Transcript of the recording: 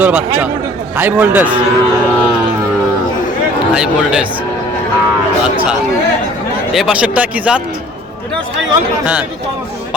বাচ্চা, high voltage, high voltage. আচ্ছা, এ পাশেরটা কি জাত? হ্যাঁ।